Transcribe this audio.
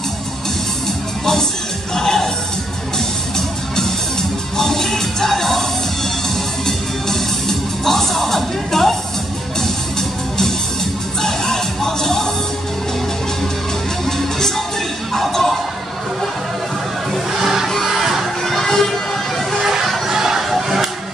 统一加油！防守很均衡，再来跑球，兄弟好动。